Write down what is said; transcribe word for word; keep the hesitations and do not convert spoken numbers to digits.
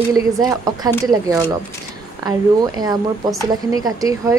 লাগি লাগি যায়, অশান্তি লাগে অলপ। আৰু এয়া মোৰ পচলাখিনি কাটি হৈ।